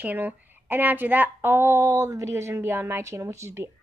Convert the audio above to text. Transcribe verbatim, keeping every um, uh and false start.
Channel. And after that, all the videos are gonna be on my channel, which is be